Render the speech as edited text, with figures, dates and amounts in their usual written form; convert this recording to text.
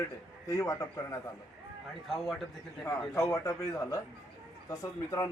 आहे, तेही वाटप करण्यात आलं. आणि खाऊ वाटप देखील त्यांनी केलं. खाऊ वाटपही झालं. तसंच मित्रांनो.